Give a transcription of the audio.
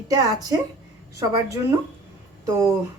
এটা আছে সবার জন্য। তো।